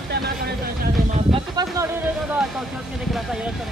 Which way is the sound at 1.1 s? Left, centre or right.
Centre.